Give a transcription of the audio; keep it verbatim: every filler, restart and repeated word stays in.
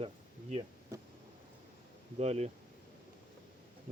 Так, є. Далі.